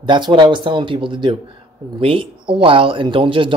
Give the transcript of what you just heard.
That's what I was telling people to do. Wait a while and don't just